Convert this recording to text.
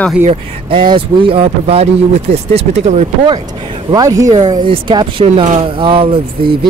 Here as we are providing you with this particular report. Right here is captioned all of the